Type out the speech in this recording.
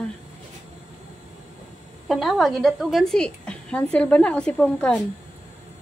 Tanawa, gidatugan si Hansel ba na o si Pongkan?